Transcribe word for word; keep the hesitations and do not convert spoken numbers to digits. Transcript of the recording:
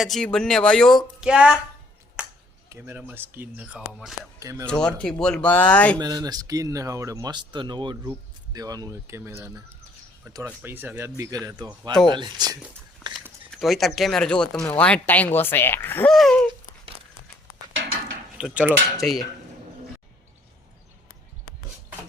છીએ બંને ભાઈઓ ક્યાં? કેમેરામાં સ્કીન નખાવા માટે કેમેરા. જોરથી બોલ ભાઈ. કેમેરાને સ્કીન નખાવા માટે મસ્ત નવો રૂપ દેવાનું છે કેમેરાને, પણ થોડાક પૈસા વ્યાજબી કરે તો વાત તો. હાલે જ છે. તો અત્યારે કેમેરા જુઓ તમે, વાંટ ટાઈંગો છે. તો ચલો જઈએ.